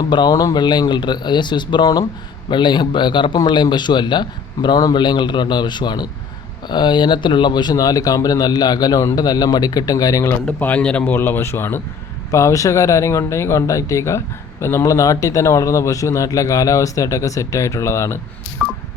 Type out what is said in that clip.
ബ്രൗണും വെള്ളയും കളർ, അതായത് സ്വിസ് ബ്രൗണും വെള്ളയും, കറുപ്പും വെള്ളയും പശുവല്ല, ബ്രൗണും വെള്ളയും കളറുള്ള പശുവാണ്. ഇനത്തിലുള്ള പശു, നാല് കാമ്പിന് നല്ല അകലമുണ്ട്, നല്ല മടിക്കെട്ടും കാര്യങ്ങളുണ്ട്, പാൽ ഞരമ്പുള്ള പശുവാണ്. അപ്പോൾ ആവശ്യക്കാരാരെങ്കിലും ഉണ്ടെങ്കിൽ കോൺടാക്ട് ചെയ്യുക. നമ്മൾ നാട്ടിൽ തന്നെ വളർന്ന പശു, നാട്ടിലെ കാലാവസ്ഥയായിട്ടൊക്കെ സെറ്റായിട്ടുള്ളതാണ്.